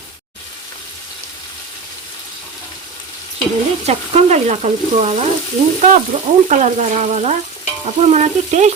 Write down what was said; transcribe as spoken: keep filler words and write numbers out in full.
చూడండి, చక్కగా ఇలా కలుపుకోవాలా. ఇంకా బ్రౌన్ కలర్గా రావాలా, అప్పుడు మనకి టేస్ట్.